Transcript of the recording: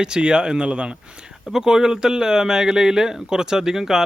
ചെയ്യുക എന്നുള്ളതാണ്. അപ്പോൾ കോഴി വളർത്തൽ മേഖലയിൽ കുറച്ചധികം കാലം.